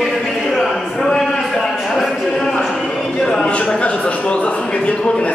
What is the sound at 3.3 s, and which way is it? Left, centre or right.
A man's voice, centre.